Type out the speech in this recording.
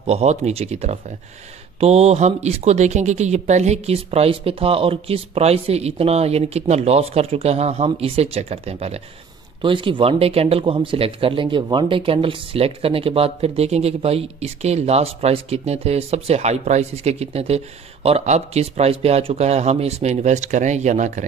बहुत नीचे की तरफ है। तो हम इसको देखेंगे कि ये पहले किस प्राइस पे था और किस प्राइस से इतना यानी कितना लॉस कर चुका है, हम इसे चेक करते हैं पहले। तो इसकी one day candle को हम सिलेक्ट कर लेंगे। One day candle select करने के बाद फिर देखेंगे कि भाई इसके लास्ट प्राइस कितने थे, सबसे हाई प्राइस इसके कितने थे और अब किस प्राइस पे आ चुका है, हम इसमें इन्वेस्ट करें या ना करें।